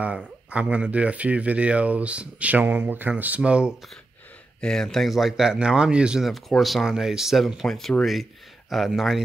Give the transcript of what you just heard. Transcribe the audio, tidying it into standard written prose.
I'm going to do a few videos showing what kind of smoke and things like that. Now I'm using it, of course, on a 7.3 99